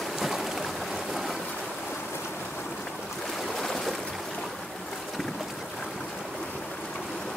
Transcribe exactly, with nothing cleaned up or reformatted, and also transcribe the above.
(no speech)